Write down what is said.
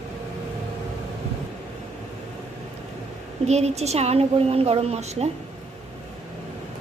দিয়ে দিচ্ছি সামান্য পরিমাণ গরম মশলা।